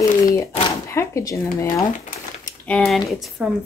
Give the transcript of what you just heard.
A package in the mail, and it's from